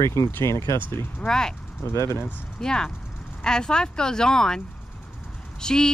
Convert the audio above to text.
Breaking the chain of custody. Right. Of evidence. Yeah. As life goes on, she